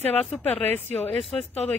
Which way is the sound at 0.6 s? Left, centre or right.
Left.